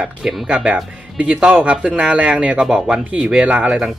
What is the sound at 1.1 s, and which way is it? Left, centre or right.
A man's voice, right.